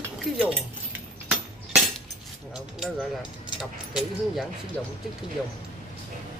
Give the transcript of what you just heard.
Khi dùng, nó gọi là đọc kỹ hướng dẫn sử dụng trước khi dùng.